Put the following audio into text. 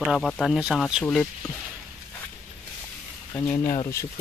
Perawatannya sangat sulit, makanya ini harus